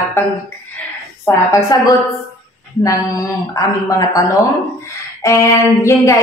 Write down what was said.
Sa pagsagot ng aming mga tanong. And yun guys.